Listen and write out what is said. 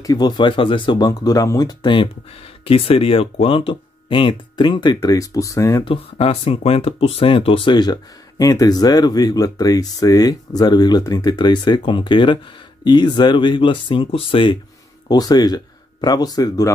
Que vai fazer seu banco durar muito tempo, que seria quanto? Entre 33% a 50%, ou seja, entre 0,3C, 0,33C, como queira, e 0,5C. Ou seja, para você durar